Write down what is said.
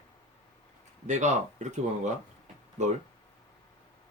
내가 이렇게 보는 거야. 널.